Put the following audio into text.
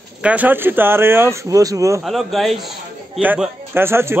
कैसा चिता रहे हो आप सुबह सुबह? हेलो गाइस, ये कैसा?